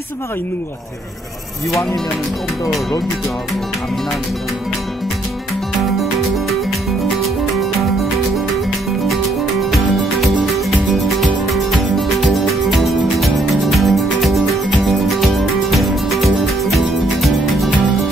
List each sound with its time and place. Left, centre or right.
1.7 s speech: left
9.7 s music: centre